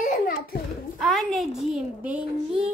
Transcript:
Anneciğim beni.